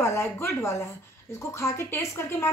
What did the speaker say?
वाला है, गुड वाला है। इसको खा के टेस्ट करके मैम।